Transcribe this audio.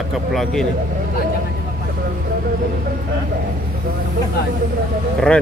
Cakep lagi nih. Keren.